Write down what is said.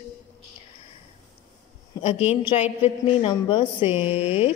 Again write with me number 6.